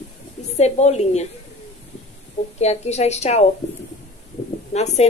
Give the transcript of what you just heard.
E cebolinha. Porque aqui já está, ó, nascendo.